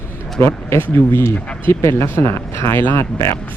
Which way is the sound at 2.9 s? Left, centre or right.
Left.